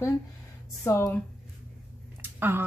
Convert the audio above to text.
So.